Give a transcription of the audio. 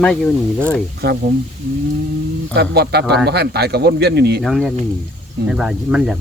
มาอยู่นี่เลย ครับผม ตัดบ่ตัดตอนบ่ทันตายก็วนเวียนอยู่นี่ น้องเรียนอยู่นี่ มันว่ามันอยาก